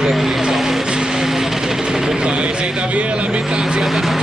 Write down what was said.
Mutta ei siitä vielä mitään sieltä.